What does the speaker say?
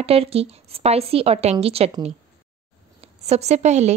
टमाटर की स्पाइसी और टेंगी चटनी। सबसे पहले।